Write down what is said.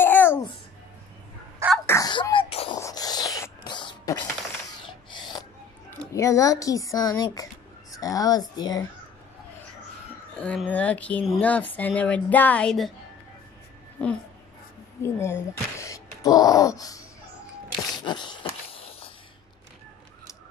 Else. I'm coming. You're lucky, Sonic. So I was there. I'm lucky enough I never died. You nearly died. Oh.